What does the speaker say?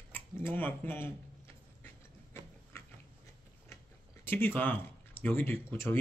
너무 맛있어. TV가 여기도 있고 저기.